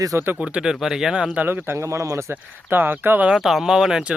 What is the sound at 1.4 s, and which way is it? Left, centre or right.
Speech, right.